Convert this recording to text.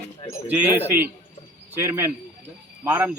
JAC chairman Maram.